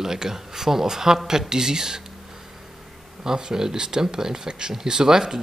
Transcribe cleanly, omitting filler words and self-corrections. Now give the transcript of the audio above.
Like a form of Heartpad disease after a distemper infection. He survived the